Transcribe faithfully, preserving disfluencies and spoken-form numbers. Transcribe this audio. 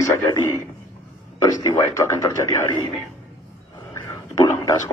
Bisa jadi peristiwa itu akan terjadi hari ini. Pulang dan.